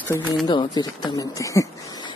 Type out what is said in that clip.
Estoy viendo directamente.